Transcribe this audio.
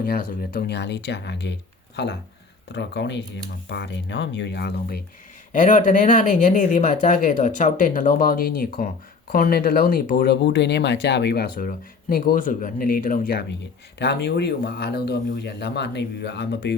ညဆိုပြီးတော့3ညလေးကြာထားခဲ့ဟုတ်လား။တော်တော်ကောင်းနေဒီထဲမှာပါတယ်နော်မျိုးရအားလုံးပဲ။အဲ့တော့တနေ့နေ့ညနေသေးမှာကြားခဲ့တော့6တစ်နှလုံးပေါင်းချင်းညီခွန်ခွန်နဲ့တလုံးဒီဘိုရဘူးတွင်ထဲမှာကြာပေးပါဆိုတော့2ကိုဆိုပြီးတော့2လေးတလုံးကြာပြီးခဲ့ဒါမျိုးတွေကိုမှအားလုံးသောမျိုးကြီးလက်မနှိပ်ပြီးတော့အာမပေး။